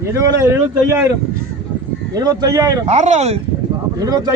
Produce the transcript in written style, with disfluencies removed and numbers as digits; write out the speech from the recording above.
70, 75,000, 75,000. ആറാ അത്? 75.